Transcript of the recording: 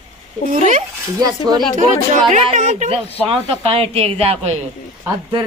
अरे या छोरी गोद वाला पाँव तो कहीं टेक जा कोई। अदर।